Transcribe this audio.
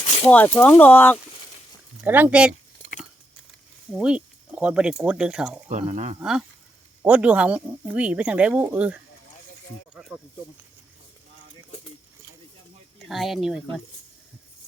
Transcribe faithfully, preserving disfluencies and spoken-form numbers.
พอสองดอก กำลังเต็ด อุ้ยคอยบ่ได้กดเด้อเฒ่า เปิดนะนะ อะ กดอยู่หังวีไปทางใดบุเออ ทายอันนี้ไว้ก่อน